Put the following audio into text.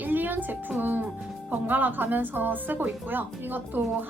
일리윤 제품 번갈아 가면서 쓰고 있고요. 이것도